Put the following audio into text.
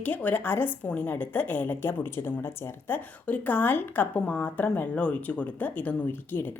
ഒരു അര സ്പൂണിനടുത്ത് ഏലക്ക പൊടിച്ചതും കൂടെ ചേർത്ത് ഒരു 1/4 കപ്പ് മാത്രം വെള്ളം ഒഴിച്ചു കൊടുത്ത് ഇതൊന്ന് ഉരുക്കിയെടുക്കണം.